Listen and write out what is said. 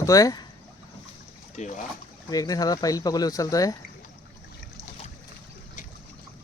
करतोय. तेव्हा. वेगने आता पहिली पगोली उचलतोय.